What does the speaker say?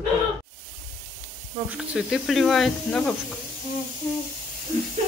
Бабушка цветы поливает, да, бабушка?